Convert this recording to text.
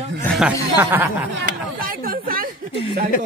Sal con sal.